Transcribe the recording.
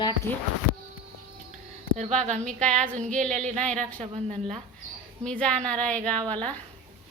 राखी. तर बघा, मी काय अजून गेलेली नाही रक्षाबंधनला, मी जाणार आहे गावाला.